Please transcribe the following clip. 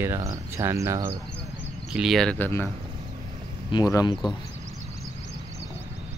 छानना और क्लियर करना मुरम को।